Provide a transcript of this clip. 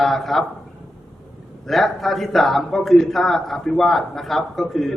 ครับ และท่าที่ 3 ก็คือท่าอภิวาทนะครับ ก็คือ